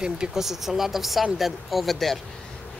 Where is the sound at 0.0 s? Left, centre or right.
Centre.